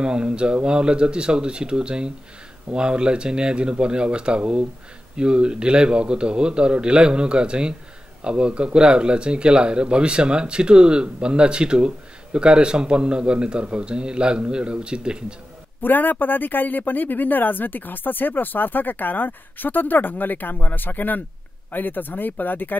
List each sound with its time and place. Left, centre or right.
0.0 s speech: centre
15.8 s speech: left